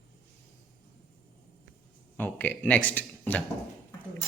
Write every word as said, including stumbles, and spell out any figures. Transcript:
Okay, next ഇതാ.